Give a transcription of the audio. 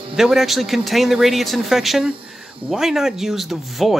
That would actually contain the Radiate's infection? Why not use the Void?